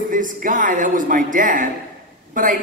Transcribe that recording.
This guy that was my dad, but I